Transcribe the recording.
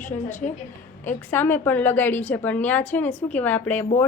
છે. એક સામે પણ લગાડી છે, પણ ત્યાં છે ને, શું કહેવાય, આપણે બોર્ડ.